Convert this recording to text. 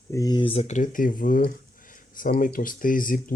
І закритий в самий товстий.